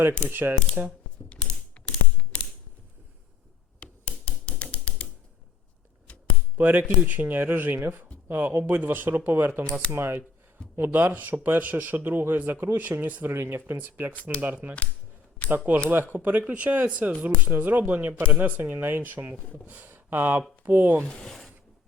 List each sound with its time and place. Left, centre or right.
0.3 s speech: right
1.9 s ratchet: left
3.8 s a sound: left
6.6 s speech: right
21.0 s speech: centre